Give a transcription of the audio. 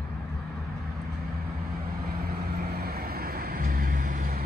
(no speech)